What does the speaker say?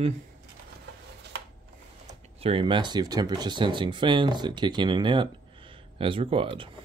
Three massive temperature sensing fans that kick in and out as required.